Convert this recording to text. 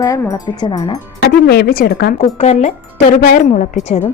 മുളപ്പിച്ചതാണ്. ആദ്യം വേവിച്ചെടുക്കാം. കുക്കറിൽ ചെറുപയർ മുളപ്പിച്ചതും.